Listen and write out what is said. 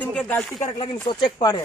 के गलती करे लेकिन सोचे के पड़े।